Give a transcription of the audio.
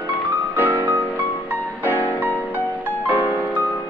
(no speech)